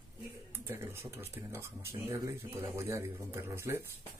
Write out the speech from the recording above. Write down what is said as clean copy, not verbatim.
Ya que los otros tienen la hoja más endeble y se puede abollar y romper los LEDs.